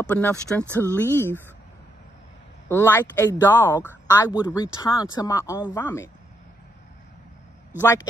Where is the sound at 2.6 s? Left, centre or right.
Centre.